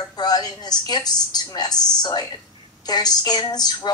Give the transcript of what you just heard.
Brought in as gifts to Massasoit, their skins